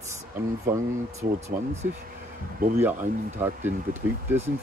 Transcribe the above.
Anfang 2020, wo wir einen Tag den Betrieb desinfiziert.